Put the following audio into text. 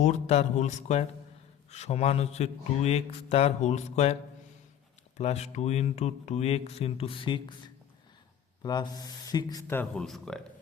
4 তার whole square সমান হচ্ছে 2x তার whole square plus 2 into 2x into 6 plus 6 তার হোল স্কোয়ার।